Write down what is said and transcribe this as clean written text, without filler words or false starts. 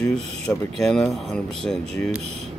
Juice, Tropicana, 100% juice.